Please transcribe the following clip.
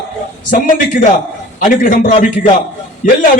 സംബന്ധിക്കുക, അനുഗ്രഹം പ്രാപിക്കുക. എല്ലാ.